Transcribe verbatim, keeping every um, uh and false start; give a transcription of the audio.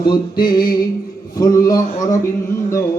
বুদ্ধি ফুল্ল অরবিন্দ।